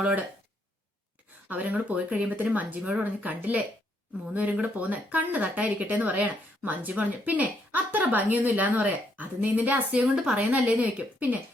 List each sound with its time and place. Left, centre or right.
0.0 s speech: right
1.5 s speech: right